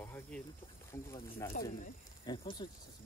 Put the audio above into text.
하기에는 조금 더운 것 같네, 낮에는. 네, 벌써 지쳤어.